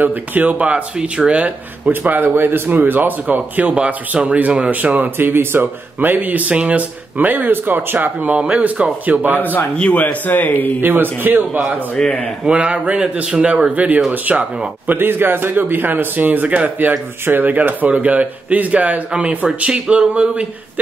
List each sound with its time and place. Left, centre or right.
0.0 s speech: right
0.6 s speech: right
1.9 s speech: right
3.7 s speech: right
5.1 s speech: right
9.4 s a man's voice: left
10.8 s speech: right
12.0 s speech: centre
12.4 s speech: right
14.9 s speech: right